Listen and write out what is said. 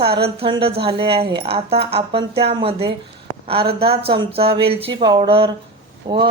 सारण थंड झाले आहे. आता आपण त्यामध्ये अर्धा चमचा वेलची पावडर व